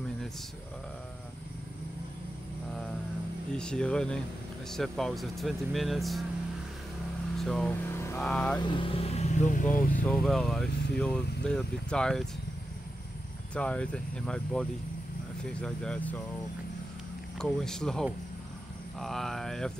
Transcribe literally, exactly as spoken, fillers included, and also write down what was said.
Minutes uh, uh, easy running, a set pause of twenty minutes. So uh, it don't go so well. I feel a little bit tired, tired in my body and things like that. So going slow. I have to.